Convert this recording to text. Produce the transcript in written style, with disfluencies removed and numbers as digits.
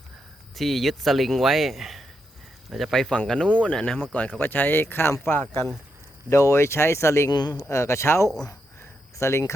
ที่ยึดสลิงไว้ เราจะไปฝั่งกันนู้นนะเมื่อก่อนเขาก็ใช้ข้ามฟากกัน โดยใช้สลิงกระเช้า สลิง